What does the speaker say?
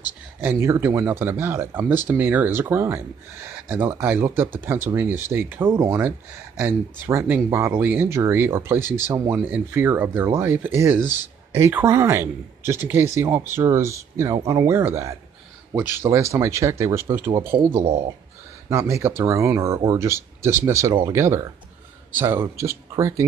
And you're doing nothing about it. A misdemeanor is a crime. And I looked up the Pennsylvania state code on it, and threatening bodily injury or placing someone in fear of their life is a crime, just in case the officer is, unaware of that. Which the last time I checked, they were supposed to uphold the law, not make up their own or just dismiss it altogether. So just correcting.